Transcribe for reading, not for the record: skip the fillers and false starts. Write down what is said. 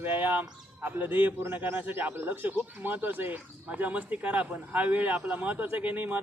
व्यायाम, आपलं ध्येय पूर्ण करण्यासाठी आपलं लक्ष खूप महत्त्वाचं आहे. मजा मस्ती करा, पण हा वेळ आपला महत्त्वाचा आहे की नाही?